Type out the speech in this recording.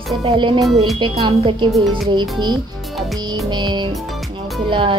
इससे पहले मैं व्हील पे काम करके भेज रही थी, अभी मैं फ़िलहाल।